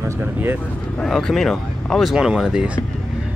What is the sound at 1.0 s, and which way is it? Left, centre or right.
Speech, centre.